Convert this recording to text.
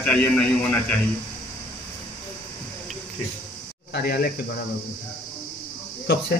चाहिए, नहीं होना चाहिए। ठीक। कार्यालय के बड़ा बाबू हैं। कब से?